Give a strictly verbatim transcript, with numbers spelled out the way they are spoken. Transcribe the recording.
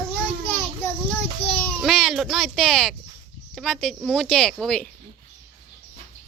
แม่รถน้อยแตก จะมาติดหมูแจกบ่เว้ย